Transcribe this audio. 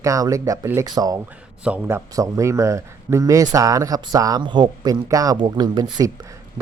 9 เลขดับเป็นเลข 2 2 ดับ 2 ไม่มา 1 เมษายนนะครับ 3 6 เป็น 9 บวก 1 เป็น 10